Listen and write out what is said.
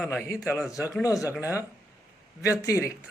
नाही, त्याला जगणं जगण्या व्यतिरिक्त.